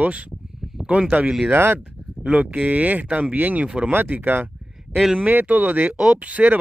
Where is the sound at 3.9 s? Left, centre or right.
Right.